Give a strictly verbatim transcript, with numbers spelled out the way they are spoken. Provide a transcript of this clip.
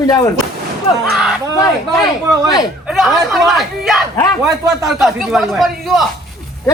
બસ, બસ, ઉપર હોય. ઓય, તો આય. ઓય, તો તાર કાઢી દેવાની હોય. પડી ગયો.